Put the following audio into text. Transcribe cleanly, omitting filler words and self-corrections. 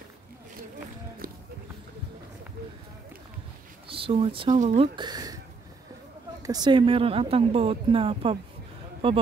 So let's have a look. Kasi meron atang boat na.